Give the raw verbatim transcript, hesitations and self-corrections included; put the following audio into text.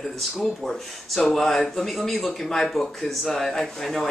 Of the school board. So uh, let me let me look in my book, because uh, I, I know.